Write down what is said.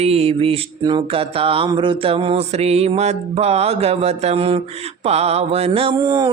Shri Vishnu కథామృతము శ్రీమద్భాగవతము పావనము.